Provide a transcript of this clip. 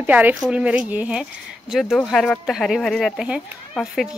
प्यारे फूल मेरे ये हैं जो दो हर वक्त हरे भरे रहते हैं। और फिर।